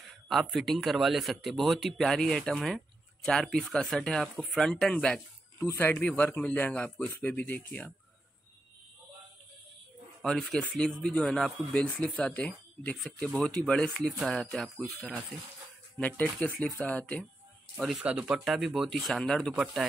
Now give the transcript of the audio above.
आप फिटिंग करवा ले सकते हैं। बहुत ही प्यारी आइटम है, 4 पीस का सेट है। आपको front and back two side भी वर्क मिल जाएगा आपको। इस पर भी देखिए आप। और इसके स्लीव्स भी जो है ना आपको बेल स्लीव्स आते हैं, देख सकते हैं। बहुत ही बड़े स्लीव्स आ जाते हैं आपको, इस तरह से नेटेड के स्लीव्स आ जाते हैं। और इसका दुपट्टा भी बहुत ही शानदार दुपट्टा है।